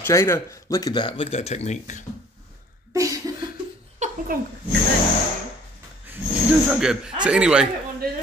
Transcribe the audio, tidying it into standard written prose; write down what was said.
Jada, look at that. Look at that technique. She does sound good. So anyway.